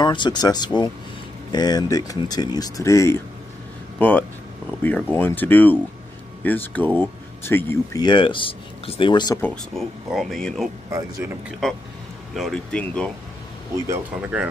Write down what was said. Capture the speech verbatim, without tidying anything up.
Are successful, and it continues today. But what we are going to do is go to U P S, because they were supposed to. Oh, Balmain, oh, Alexander, oh, no, the thing go. We belt on the ground.